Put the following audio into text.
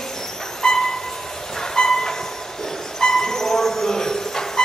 You are good.